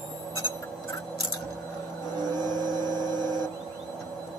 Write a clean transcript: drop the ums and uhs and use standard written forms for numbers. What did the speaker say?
(no speech)